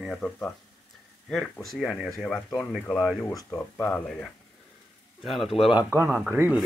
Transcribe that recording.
Ja herkkusieniä, siellä vähän tonnikalaa ja juustoa päälle. Ja täällä tulee vähän kanan grilli.